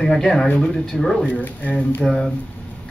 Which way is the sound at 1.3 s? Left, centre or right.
Left.